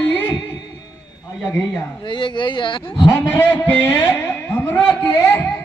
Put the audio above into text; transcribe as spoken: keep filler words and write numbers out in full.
आया गैया। हमरो के हमरो के।